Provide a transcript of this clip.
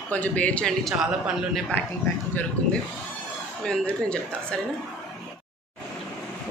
కొంచెం బేర్ చేయండి, చాలా పనులు ఉన్నాయి, ప్యాకింగ్ జరుగుతుంది. మీ అందరికీ నేను చెప్తా, సరేనా?